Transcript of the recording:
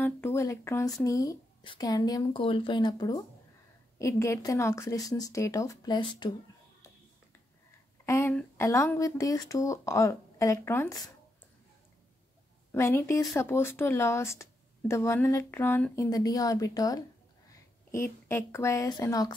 Two ఎలక్ట్రాన్స్ని scandium కోల్పోయినప్పుడు it gets an oxidation state of +2. And along with these two electrons, when it is supposed to lost the one electron in the d orbital, it acquires an